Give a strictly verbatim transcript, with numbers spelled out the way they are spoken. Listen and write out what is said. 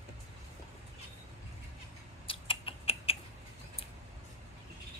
(no speech)